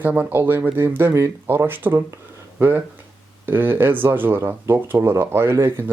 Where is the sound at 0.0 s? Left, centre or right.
Right.